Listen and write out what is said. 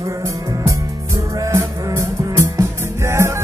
Forever.